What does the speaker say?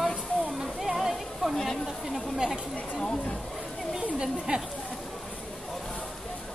Folk tror, men det er ikke kun Jan, der finder på mærkelige ting. Det er min, den der.